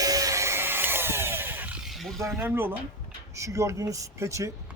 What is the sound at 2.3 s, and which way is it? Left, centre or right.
Speech, right.